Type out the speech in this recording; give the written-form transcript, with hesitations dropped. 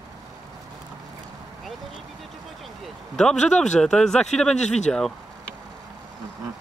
Ale to nie widzę, czy pociąg jedzie. Dobrze, dobrze, to za chwilę będziesz widział.